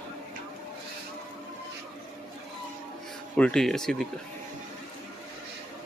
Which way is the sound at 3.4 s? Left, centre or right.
Centre.